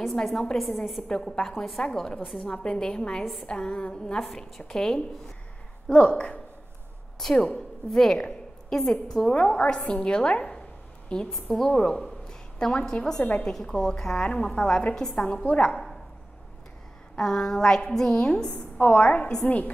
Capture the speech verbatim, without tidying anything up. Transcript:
Mas não precisem se preocupar com isso agora. Vocês vão aprender mais uh, na frente, ok? Look, two, there. Is it plural or singular? It's plural. Então aqui você vai ter que colocar uma palavra que está no plural. Uh, like jeans or sneakers.